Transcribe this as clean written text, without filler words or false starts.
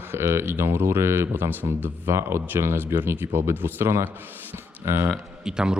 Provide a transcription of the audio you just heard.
Idą rury, bo tam są dwa oddzielne zbiorniki po obydwu stronach i tam.